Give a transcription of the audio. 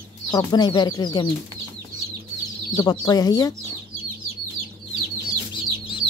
فربنا يبارك للجميع. دي بطايه اهيت.